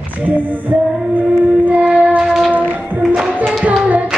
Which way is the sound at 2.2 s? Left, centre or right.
Centre.